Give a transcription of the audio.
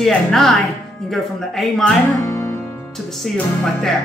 Add 9, you can go from the A minor to the C like that.